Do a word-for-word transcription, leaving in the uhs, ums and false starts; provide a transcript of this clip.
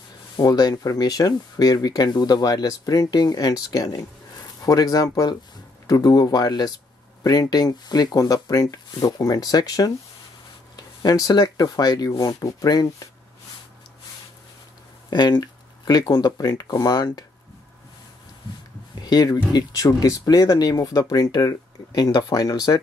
All the information where we can do the wireless printing and scanning. For example, to do a wireless printing, click on the print document section and select a file you want to print and click on the print command. Here it should display the name of the printer in the final set.